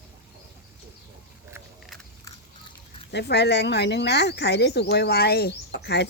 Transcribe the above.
ใช้ไฟแรงหน่อยนึงนะ ไข่ได้สุกไวๆ ไข่